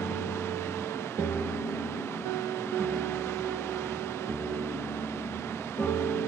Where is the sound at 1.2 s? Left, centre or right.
Left.